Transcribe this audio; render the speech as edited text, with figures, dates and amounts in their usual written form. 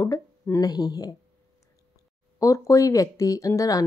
नहीं है और कोई व्यक्ति अंदर आने।